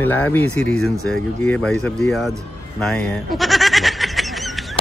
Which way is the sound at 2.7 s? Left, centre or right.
Centre.